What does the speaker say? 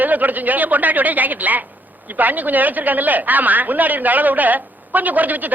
எதுல தொடச்சீங்க? என் பொண்டாட்டியோட ஜாக்கெட்ல. இப்ப அண்ணி கொஞ்சம் இழைச்சிருக்காங்கல்ல? ஆமா. முன்னாடி இருந்த அளவை விட கொஞ்சம் குறைச்சு வச்சு.